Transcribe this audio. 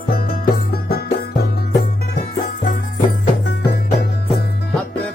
হাতে।